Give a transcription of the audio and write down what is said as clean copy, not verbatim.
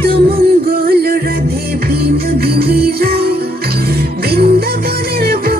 মঙ্গল রাধে বিনোদিনী রায়, বৃন্দাবনের।